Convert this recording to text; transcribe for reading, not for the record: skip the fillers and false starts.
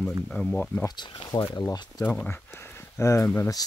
and whatnot quite a lot, don't I? And I